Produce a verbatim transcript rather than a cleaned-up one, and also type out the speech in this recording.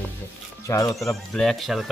है। चारों तरफ ब्लैक शलका।